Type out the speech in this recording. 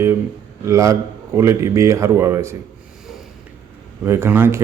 લાગ ક્વોલિટી બે સારું આવે છે. હવે ઘણા.